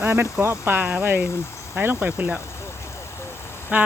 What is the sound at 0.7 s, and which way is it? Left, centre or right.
Speech, right.